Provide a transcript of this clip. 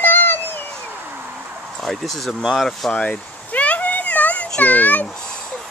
All right, this is a modified James.